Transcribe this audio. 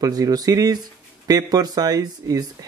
000 series. Paper size is